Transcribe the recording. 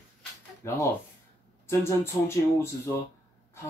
然后珍珍冲进屋子说，他。